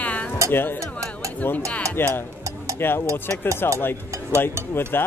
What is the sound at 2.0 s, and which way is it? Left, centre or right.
A man's voice, left.